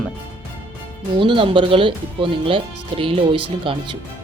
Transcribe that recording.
3 നമ്പറുകൾ ഇപ്പോൾ നിങ്ങളെ സ്ക്രീനിൽ വോയിസിലും കാണിച്ചു.